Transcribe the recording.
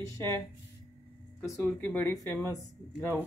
Dish है कसूर की बड़ी फेमस।